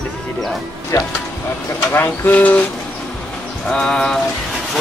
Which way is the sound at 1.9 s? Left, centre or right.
Left.